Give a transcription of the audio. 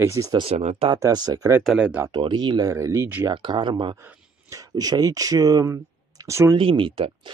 Există sănătatea, secretele, datoriile, religia, karma. Și aici sunt limite.